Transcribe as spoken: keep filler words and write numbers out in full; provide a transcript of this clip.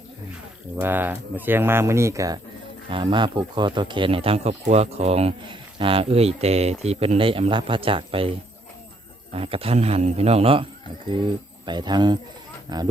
ถือว่ามาเสียงมามื้อนี้ก็อ่ามาผูกคอต่อแขนในทางครอบครัวของอ่าเอื้อยแต่ที่เพิ่นได้อำลาพระจากไป อ่ากระทันหันพี่น้องเนาะก็คือไปทาง อ่า